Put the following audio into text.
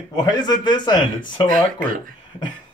Why is it this end? It's so awkward.